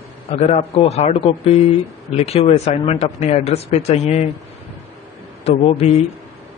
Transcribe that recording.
अगर आपको hard copy लिखे हुए असाइनमेंट अपने एड्रेस पे चाहिए तो वो भी।